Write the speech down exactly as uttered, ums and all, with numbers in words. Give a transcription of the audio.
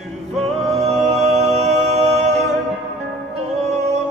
Divine.